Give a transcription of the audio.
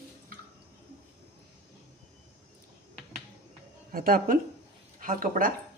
आता आपण हा कपडा.